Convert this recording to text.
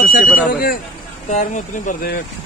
Set करोगे tyre में उतनी भर देगा।